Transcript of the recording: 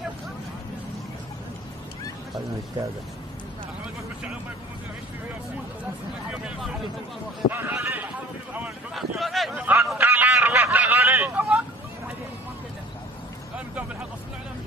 خلينا نتابع. التمر وتغالي.